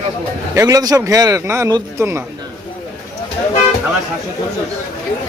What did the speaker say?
এগুলো তো সব ঘেরের না, নদীর তো না? আমার 740।